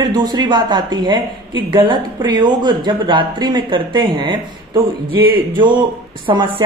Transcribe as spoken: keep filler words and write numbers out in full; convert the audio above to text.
फिर दूसरी बात आती है कि गलत प्रयोग जब रात्रि में करते हैं तो ये जो समस्या।